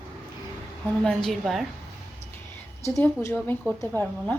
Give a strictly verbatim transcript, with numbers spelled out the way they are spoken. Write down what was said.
হনুমানজির বার, যদিও পুজো আমি করতে পারবো না।